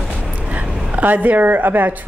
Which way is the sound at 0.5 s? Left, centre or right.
Right.